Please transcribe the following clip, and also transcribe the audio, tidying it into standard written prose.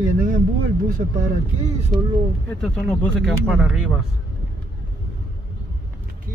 Vienen en bus, el bus se para aquí y solo... Estos son los buses que van para arriba.